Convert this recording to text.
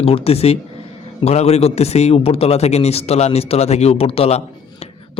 ঘুরতেছি, ঘোরাঘুরি করতেছি, উপরতলা থেকে নিচতলা, নিচতলা থেকে উপরতলা। তো।